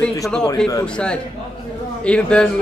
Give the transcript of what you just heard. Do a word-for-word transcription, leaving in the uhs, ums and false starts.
Think a lot of people said, even Birmingham.